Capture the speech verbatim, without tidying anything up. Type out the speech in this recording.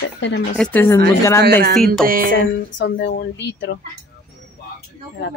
Tenemos Este es muy grandecito. Grande. Son de un litro.